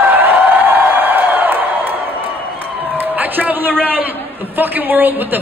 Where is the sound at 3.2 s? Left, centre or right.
Right.